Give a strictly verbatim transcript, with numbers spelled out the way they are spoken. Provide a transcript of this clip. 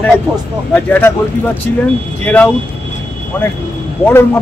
জ্যাঠা গোলকিপার ছিলেন, জেরাউট, অনেক বড়।